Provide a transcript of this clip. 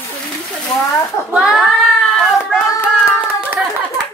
Wow! Wow! Bravo!